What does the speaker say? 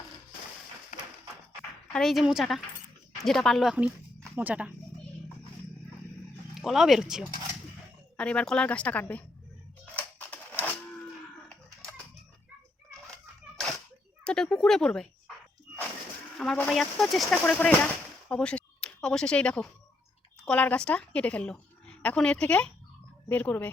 আর এই যে মোচাটা, যেটা পারলো এখনই মোচাটা, কলাও বেরোচ্ছিল। আর এবার কলার গাছটা কাটবে। তো এটা পুকুরে পড়বে। আমার বাবা এত চেষ্টা করে করে এটা অবশেষে এই দেখো কলার গাছটা কেটে ফেললো। এখন এর থেকে বের করবে।